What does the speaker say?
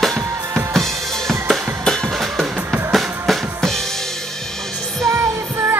Won't you stay forever?